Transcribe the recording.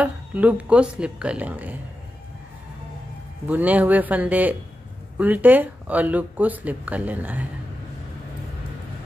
Loop को slip कर लेंगे। बुने हुए फंदे उल्टे और लूप को स्लिप कर लेना है।